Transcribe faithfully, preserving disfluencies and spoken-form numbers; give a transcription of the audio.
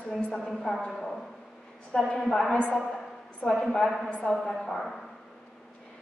Doing something practical, so that I can buy myself, so I can buy myself that car.